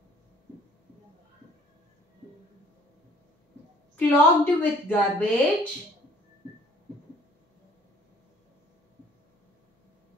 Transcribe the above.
Clogged with garbage.